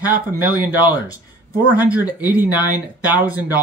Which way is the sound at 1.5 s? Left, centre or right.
Centre.